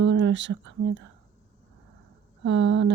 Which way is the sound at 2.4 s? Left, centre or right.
Right.